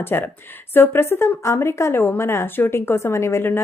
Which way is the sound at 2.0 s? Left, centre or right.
Left.